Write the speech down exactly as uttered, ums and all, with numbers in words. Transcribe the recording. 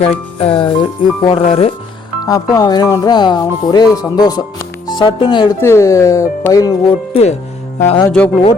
இது போடுறாரு. அப்போ அவன் என்ன பண்ணுறான், அவனுக்கு ஒரே சந்தோஷம். சட்டுன்னு எடுத்து பையில் போட்டு, அதாவது ஜோப்பில் போட்டு.